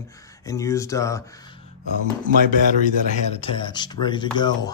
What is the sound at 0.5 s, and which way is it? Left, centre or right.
Speech, centre.